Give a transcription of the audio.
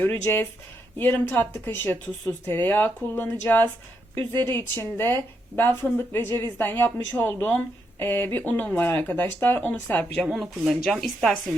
Göreceğiz. Yarım tatlı kaşığı tuzsuz tereyağı kullanacağız. Üzeri içinde ben fındık ve cevizden yapmış olduğum bir unum var arkadaşlar. Onu serpeceğim, onu kullanacağım. İsterseniz